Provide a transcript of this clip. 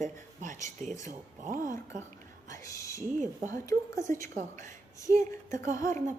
Бачити і в зоопарках, а ще в багатьох казочках є така гарна.